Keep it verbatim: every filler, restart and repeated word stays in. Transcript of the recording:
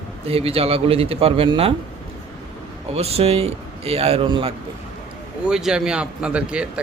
Heavy জ্বালাগুলো দিতে পারবেন না, অবশ্যই এই আয়রন লাগবে। ওই যে আমি আপনাদেরকে।